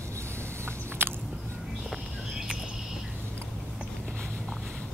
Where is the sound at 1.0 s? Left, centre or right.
Right.